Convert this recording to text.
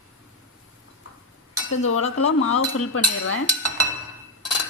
இப்போ இந்த உலக்கெல்லாம் மாவு ஃபில் பண்ணிடுறேன்.